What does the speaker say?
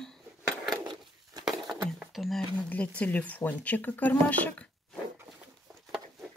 Это, наверное, для телефончика кармашек.